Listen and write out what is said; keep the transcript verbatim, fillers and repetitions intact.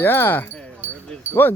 Yeah. Go.